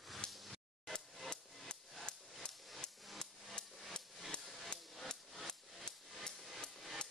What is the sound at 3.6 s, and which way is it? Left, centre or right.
Hammer, left.